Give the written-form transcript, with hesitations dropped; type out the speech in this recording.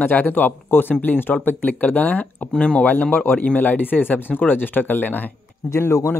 चाहते हैं तो आपको सिंपली इंस्टॉल पर क्लिक कर देना है, अपने मोबाइल नंबर और ईमेल आईडी से इस एप्लीकेशन को रजिस्टर कर लेना है। जिन लोगों ने।